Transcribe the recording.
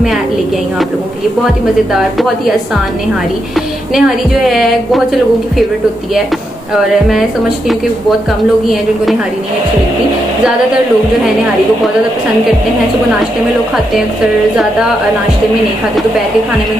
मैं लेके आई हूँ आप लोगों के लिए बहुत ही मज़ेदार, बहुत ही आसान निहारी। निहारी जो है बहुत से लोगों की फेवरेट होती है और मैं समझती हूँ कि बहुत कम लोग ही हैं जिनको निहारी नहीं अच्छी लगती। ज़्यादातर लोग जो है निहारी को बहुत ज़्यादा पसंद करते हैं। सुबह नाश्ते में लोग खाते हैं अक्सर, ज़्यादा नाश्ते में नहीं खाते, दोपहर के खाने में।